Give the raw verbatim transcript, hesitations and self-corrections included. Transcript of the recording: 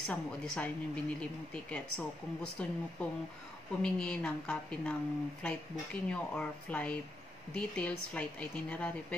Mo o di sayang yung binili mong ticket. So, kung gusto niyo pong humingi ng copy ng flight booking nyo or flight details, flight itinerary,